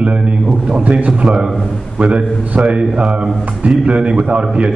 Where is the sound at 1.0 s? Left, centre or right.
Right.